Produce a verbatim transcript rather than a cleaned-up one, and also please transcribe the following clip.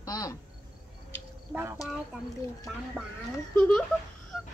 Ừ. Bye bye, tạm biệt bạn bạn.